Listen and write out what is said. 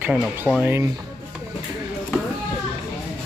Kind of plain.